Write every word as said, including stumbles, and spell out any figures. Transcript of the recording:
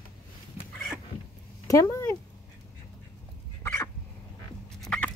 Come on.